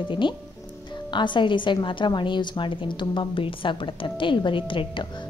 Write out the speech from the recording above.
ಇದ್ದೀನಿ. ಆ ಸೈಡ್ ಈ ಸೈಡ್ ಮಾತ್ರ ಮಣಿ ಯೂಸ್ ಮಾಡಿದ್ದೀನಿ, ತುಂಬ ಬೀಡ್ಸ್ ಆಗಿಬಿಡುತ್ತೆ ಅಂತ. ಇಲ್ಲಿ ಬರೀ ಥ್ರೆಡ್.